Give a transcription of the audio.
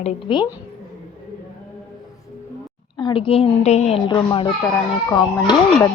ಮಾಡಿದ್ವಿ. ಅಡುಗೆ ಅಂದರೆ ಎಲ್ಲರೂ ಮಾಡೋ ಥರನೇ ಕಾಮನ್ನು, ಬಟ್.